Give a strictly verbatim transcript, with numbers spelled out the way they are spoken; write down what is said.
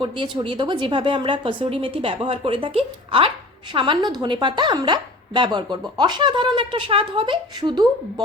দিয়ে ছড়িয়ে দেবো, যেভাবে আমরা কসুরি মেথি ব্যবহার করে থাকি। আর সামান্য ধনেপাতা আমরা ব্যবহার করব। অসাধারণ একটা স্বাদ হবে। শুধু।